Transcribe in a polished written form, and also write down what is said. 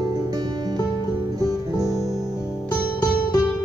(no speech)